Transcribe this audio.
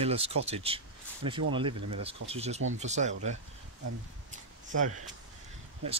Miller's Cottage. And if you want to live in a Miller's Cottage, there's one for sale there. So let's